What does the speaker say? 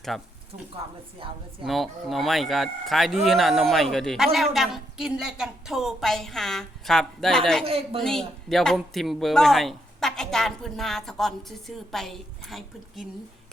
ครับ ถุงกองเลยเสียเอาเลยเสีย เนาะหน่อไม้ก็ขายดีขนาดหน่อไม้ก็ดี บัดแล้วดังกินแล้วจังโทรไปหา ครับได้ได้ เอกเบอร์ นี่ เดี๋ยวผมทิมเบอร์ไว้ให้ บัดอาจารย์เพิ่นมาสะก่อนซื่อๆไปให้เพิ่นกิน